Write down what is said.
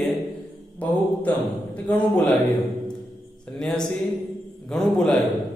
બહુક્તમ એટલે ઘણું બોલાવ્યું. સંન્યાસી ઘણું બોલાવ્યું.